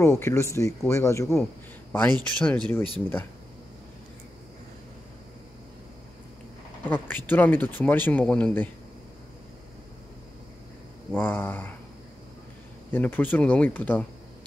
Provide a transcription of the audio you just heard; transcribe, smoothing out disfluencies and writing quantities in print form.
기를 수도 있고 해가지고 많이 추천을 드리고 있습니다. 아까 귀뚜라미도 두 마리씩 먹었는데, 와, 얘는 볼수록 너무 이쁘다.